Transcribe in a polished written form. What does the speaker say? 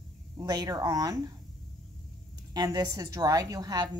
Later on, and this is dried, you'll have